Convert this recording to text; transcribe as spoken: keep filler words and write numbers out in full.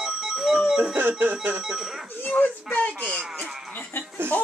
He was begging.